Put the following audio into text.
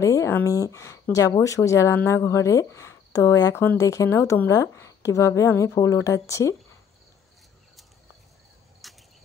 আমি যাব সোজা রান্নাঘরে। তো এখন দেখে নাও তোমরা কিভাবে আমি ফুল ওঠাচ্ছি।